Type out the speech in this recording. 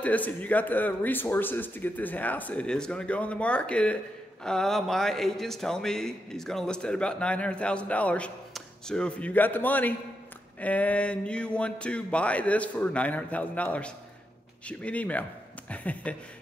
This, if you got the resources to get this house, it is going to go on the market. My agent's telling me he's going to list it at about $900,000. So if you got the money and you want to buy this for $900,000, shoot me an email.